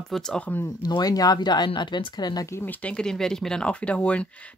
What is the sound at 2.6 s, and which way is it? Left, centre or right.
Speech, left.